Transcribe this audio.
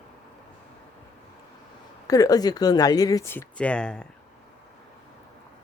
그래 어제 그 난리를 쳤지.